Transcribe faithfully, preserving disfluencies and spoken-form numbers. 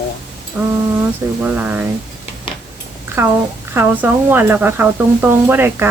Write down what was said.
อ๋อซื้อบ่หลาย เขาเขาสองงวดแล้วก็เขาตรงๆบ่ได้กลับ